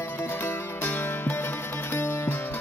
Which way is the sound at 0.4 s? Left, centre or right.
Left.